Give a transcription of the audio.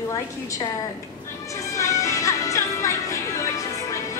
Like you, check. I'm just like you, I'm just like you, you're just like you.